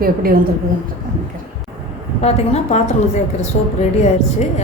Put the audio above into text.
எப்படி வந்திருக்குதுன்னு காமிக்கிறேன். பார்த்திங்கன்னா பாத்திரம் தேய்க்கிற சோப்பு ரெடி ஆயிடுச்சு.